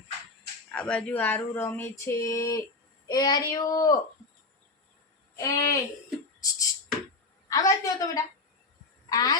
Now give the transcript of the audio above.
આ બાજુ આરુ રમે છે. એ આર્યુ, એ આ બાજુ જો તો બેટા. આ.